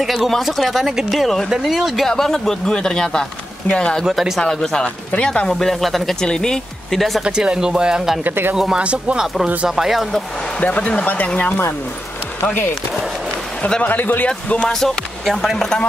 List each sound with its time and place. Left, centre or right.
0.0 s speech: centre
2.0 s speech: centre
4.8 s speech: left
5.5 s speech: centre
6.2 s speech: centre
7.0 s speech: centre
7.2 s speech: centre
8.2 s speech: right
8.5 s speech: centre
9.7 s speech: centre
10.6 s speech: left
13.8 s speech: left
14.2 s speech: left
14.7 s speech: centre